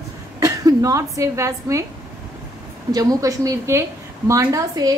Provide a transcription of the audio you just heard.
North से waste में जम्मू कश्मीर के मांडा से।